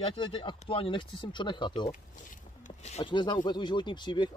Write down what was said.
Já tě teď aktuálně nechci Simčo nechat, jo? Ač neznám úplně tvůj životní příběh.